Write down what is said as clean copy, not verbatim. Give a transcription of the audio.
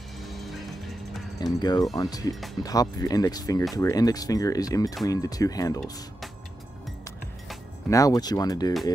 And go on top of your index finger to where your index finger is in between the two handles. Now what you want to do